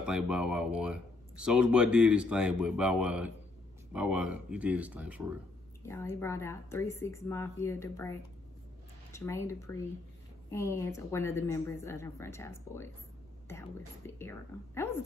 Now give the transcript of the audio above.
I think Bow Wow won. Soulja Boy did his thing, but Bow Wow, he did his thing for real. Y'all, he brought out 3 6 Mafia, Da Brat, Jermaine Dupri, and one of the members of the Franchize Boyz. That was the era. That was a